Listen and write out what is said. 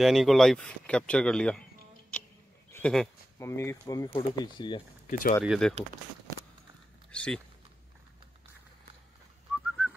जैनी को live capture कर लिया। मम्मी फोटो खींच रही है, खिंचवा रही है, देखो सी।